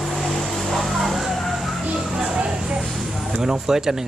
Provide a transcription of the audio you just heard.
ถึงว่าน้องเฟิร์สจะ